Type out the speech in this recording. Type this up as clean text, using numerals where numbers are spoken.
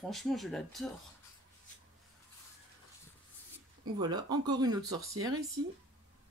Franchement, je l'adore. Voilà, encore une autre sorcière ici.